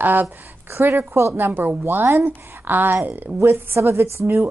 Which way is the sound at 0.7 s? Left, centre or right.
Right.